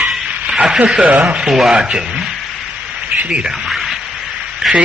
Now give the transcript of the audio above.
ಅಥ ಸ ಹುವಾಚ ಶ್ರೀರಾಮ.